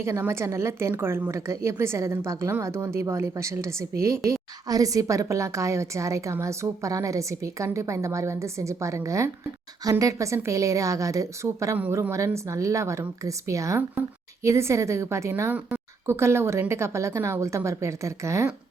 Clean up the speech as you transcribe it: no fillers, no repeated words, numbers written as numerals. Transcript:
இன்றைக்கி நம்ம சேனலில் தேன் குழல் முறுக்கு எப்படி செய்கிறதுன்னு பார்க்கலாம். அதுவும் தீபாவளி ஸ்பெஷல் ரெசிபி. அரிசி பருப்பெல்லாம் காய வச்சு அரைக்காமல் சூப்பரான ரெசிபி. கண்டிப்பாக இந்த மாதிரி வந்து செஞ்சு பாருங்கள். 100% ஃபெயிலியரே ஆகாது. சூப்பராக மொறு மொறுன்னு நல்லா வரும் கிறிஸ்பியாக. இது செய்கிறதுக்கு பார்த்தீங்கன்னா குக்கரில் ஒரு 2 கப் அளவுக்கு நான் உளுத்தம்பருப்பு எடுத்திருக்கேன்.